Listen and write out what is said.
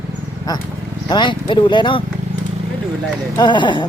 อ่ะทำไมไม่ดูดเลยเนาะ ไม่ดูอะไรเลย